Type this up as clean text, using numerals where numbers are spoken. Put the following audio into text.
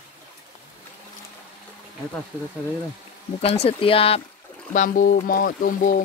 Ayo Tas, kita cari deh. Bukan setiap bambu mau tumbuh.